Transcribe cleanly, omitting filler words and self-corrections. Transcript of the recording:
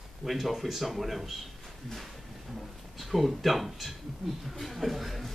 Went off with someone else. It's called Dumped.